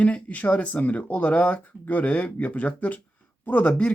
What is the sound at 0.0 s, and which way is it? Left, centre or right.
Speech, left.